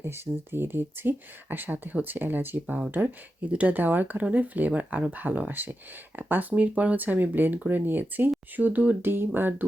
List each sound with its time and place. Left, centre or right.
0.0 s speech: right